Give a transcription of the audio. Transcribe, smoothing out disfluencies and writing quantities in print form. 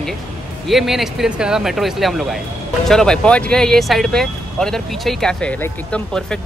ये main experience करना था मेट्रो, इसलिए हम लोग आए। चलो भाई पहुंच गए ये साइड पे, और इधर पीछे ही कैफे है, लाइक एकदम परफेक्ट।